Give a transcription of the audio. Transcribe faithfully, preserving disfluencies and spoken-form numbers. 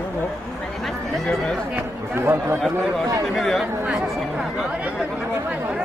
Pues igual creo que A las siete y media.